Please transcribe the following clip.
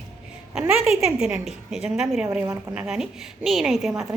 నాకైతే అంతేనండి. నిజంగా మీరు ఎవరేమనుకున్నా కానీ నేనైతే మాత్రం.